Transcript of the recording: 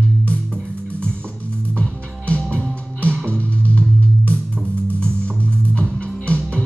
(no speech)